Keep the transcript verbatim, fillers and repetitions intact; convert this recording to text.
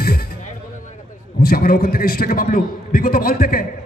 অবশ্যই আবার ওখান থেকে স্ট্রাইকে বাবলু বিগত বল থেকে।